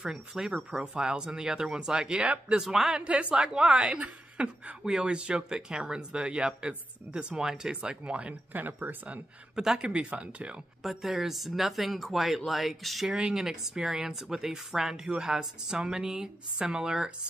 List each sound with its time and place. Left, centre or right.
0.0 s speech: centre
3.0 s speech: right
9.8 s speech: centre
10.8 s speech: centre